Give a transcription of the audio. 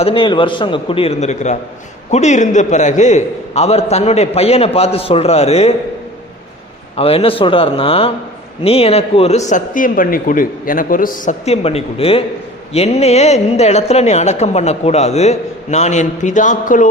17 வருஷம் அங்கே குடியிருந்திருக்கிறார். குடியிருந்த பிறகு அவர் தன்னுடைய பையனை பார்த்து சொல்றாரு. அவர் என்ன சொல்றாருன்னா, நீ எனக்கு ஒரு சத்தியம் பண்ணி கொடு, எனக்கு ஒரு சத்தியம் பண்ணி கொடு, என்னைய இந்த இடத்துல நீ அடக்கம் பண்ணக்கூடாது, நான் என் பிதாக்களோடு.